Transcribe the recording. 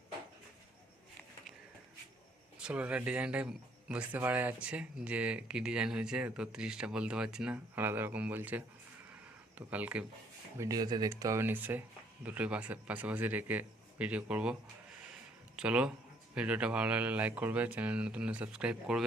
16টার ডিজাইনটাই বুঝতে পারা যাচ্ছে যে কী ডিজাইন হয়েছে, তো 30টা বলতে পারছি না, আলাদা রকম বলছে। তো কালকে ভিডিওতে দেখতে হবে নিশ্চয়ই, দুটোই পাশাপাশি রেখে ভিডিও করব। চলো, ভিডিওটা ভালো লাগলে লাইক করবে, চ্যানেল নতুন সাবস্ক্রাইব করবে।